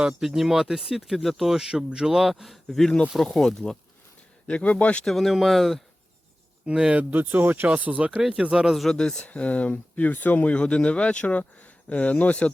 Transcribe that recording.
Піднімати сітки для того, щоб бджола вільно проходила. Як ви бачите, вони у мене не до цього часу закриті. Зараз вже десь 6:30 години вечора. Носять.